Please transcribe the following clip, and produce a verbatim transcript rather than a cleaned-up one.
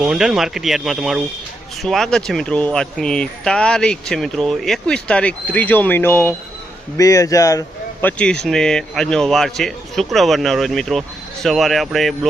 Gondal market યાર્ડમાં તમારું સ્વાગત છે મિત્રો. આજની તારીખ છે મિત્રો એકવીસ તારીખ, ત્રીજો મહિનો બે હજાર પચીસને આજનો વાર છે શુક્રવારના રોજ. મિત્રો, સવારે આપણે.